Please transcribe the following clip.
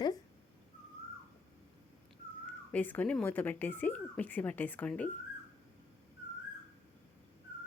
వేసుకొని మూత పెట్టేసి మిక్సీ పట్టేసుకోండి.